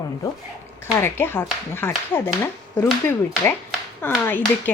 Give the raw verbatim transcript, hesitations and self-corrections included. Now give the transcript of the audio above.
ಖಾರಕ್ಕೆ ಹಾಕಿ ಹಾಕಿ ಅದನ್ನು ರುಬ್ಬಿಬಿಟ್ರೆ ಇದಕ್ಕೆ.